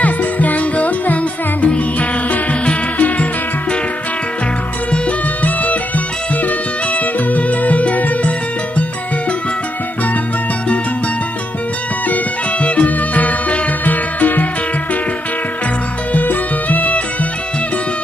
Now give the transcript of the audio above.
Kanggo bangsane.